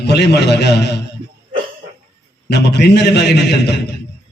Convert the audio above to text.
ಕೊಲೆ ಮಾಡಿದಾಗ ನಮ್ಮ ಬೆನ್ನೆಲುಬಾಗಿ ನಿಂತಂತ.